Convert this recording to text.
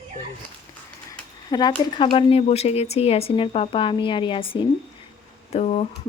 রাতের খাবার নিয়ে বসে গেছি ইয়াসিনের পাপা, আমি আর ইয়াসিন। তো।